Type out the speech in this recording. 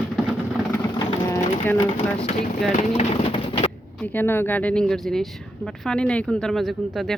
আর এখানে plastic gardening, এখানেও গার্ডেনিংয়ের জিনিস, বাট পানি নাই কোনটার মাঝে কোনটা।